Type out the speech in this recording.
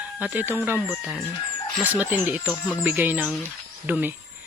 At itong rambutan, mas matindi ito magbigay ng dumi.